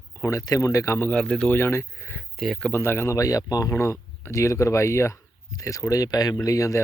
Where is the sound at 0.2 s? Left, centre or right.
Left.